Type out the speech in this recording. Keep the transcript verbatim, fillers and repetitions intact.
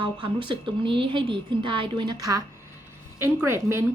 ความรู้สึกตรงนี้ให้ดีขึ้นได้ด้วยนะคะ Engagement.